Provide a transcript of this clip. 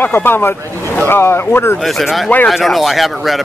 Obama ordered Listen, I don't know. I haven't read.